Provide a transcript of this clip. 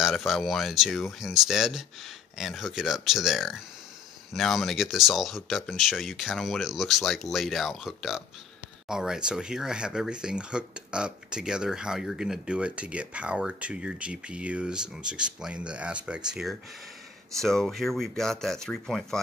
That if I wanted to instead, and hook it up to there. Now I'm going to get this all hooked up and show you kind of what it looks like laid out, hooked up. Alright, so here I have everything hooked up together, how you're going to do it to get power to your GPUs. And let's explain the aspects here. So here we've got that 3.5